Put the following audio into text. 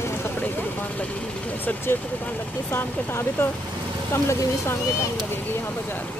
कपड़े की दुकान लगी हुई है, सब्जियों की दुकान लगती है शाम के टाइम, अभी तो कम लगी हुई, शाम के टाइम लगेगी यहाँ बाजार।